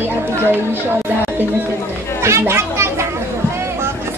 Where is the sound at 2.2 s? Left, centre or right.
Right.